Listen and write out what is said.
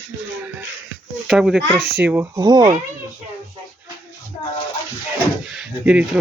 Так буде красиво. Гол. Ірі.